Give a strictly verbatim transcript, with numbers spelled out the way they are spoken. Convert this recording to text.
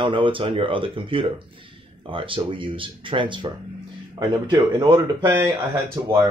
No, it's on your other computer. All right, so we use transfer. All right, number two, in order to pay, I had to wire.